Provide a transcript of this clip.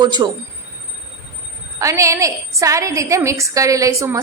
છો અને એને સારી રીતે મિક્સ કરી લઈશું.